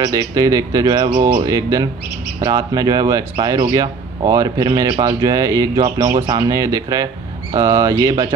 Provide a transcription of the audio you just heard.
देखते ही देखते जो है वो एक दिन रात में जो है वो एक्सपायर हो गया। और फिर मेरे पास जो है एक जो आप लोगों को सामने ये दिख रहा है ये बचा।